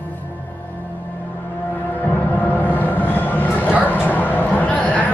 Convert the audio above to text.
Dark Trooper. I don't know. I